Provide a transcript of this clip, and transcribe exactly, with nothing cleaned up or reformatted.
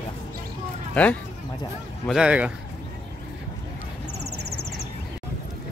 हैं? मजा आएगा, मज़ा आएगा।